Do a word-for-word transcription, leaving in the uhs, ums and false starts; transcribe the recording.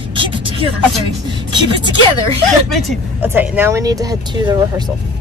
Keep it together, Faith. Keep it together. Me too. Okay, now we need to head to the rehearsal.